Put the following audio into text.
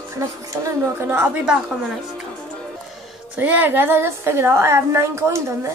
Can I click something? No, I cannot. I'll be back on the next account. So yeah, guys, I just figured out I have 9 coins on this.